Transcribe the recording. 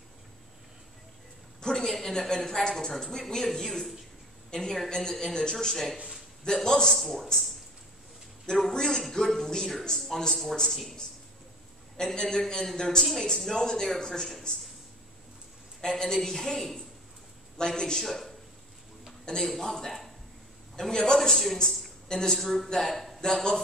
Putting it in practical terms, we have youth in here in the church today that love sports, that are really good leaders on the sports teams. And their teammates know that they are Christians. And they behave like they should. And they love that. And we have other students in this group that love